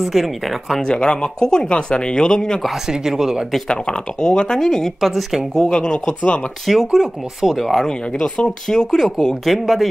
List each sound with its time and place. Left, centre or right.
0.0 s speech: centre
0.8 s speech: left
2.9 s speech: centre
3.6 s speech: left
4.6 s speech: centre
6.6 s speech: centre
7.8 s speech: centre
9.2 s speech: centre